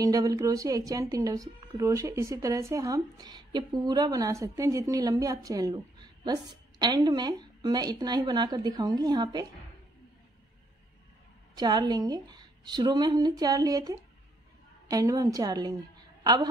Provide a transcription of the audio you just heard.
3 double crochet, एक चैन, 3 double crochet. इसी तरह से हम ये पूरा बना सकते हैं, जितनी लंबी आप चैन लो। बस एंड में मैं इतना ही बनाकर दिखाऊंगी। यहाँ पे 4 लेंगे, शुरू में हमने 4 लिए थे, एंड में हम 4 लेंगे। अब।